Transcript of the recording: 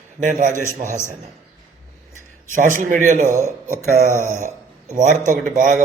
నేను రాజేష్ మహాసేన. సోషల్ మీడియాలో ఒక వార్త ఒకటి బాగా